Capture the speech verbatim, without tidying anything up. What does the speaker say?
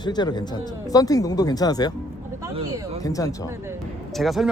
실제로 괜찮죠? 썬팅 농도 괜찮으세요? 아, 네, 딱이에요. 괜찮죠? 네네. 제가 설명.